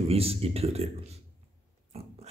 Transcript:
2078.